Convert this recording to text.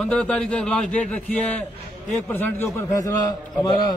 15 तारीख तक last date रखी है। 1% के ऊपर फैसला हमारा।